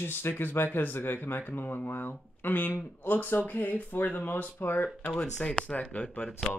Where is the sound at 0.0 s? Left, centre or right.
Left.